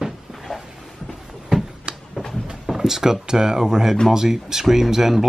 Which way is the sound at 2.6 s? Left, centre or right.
Centre.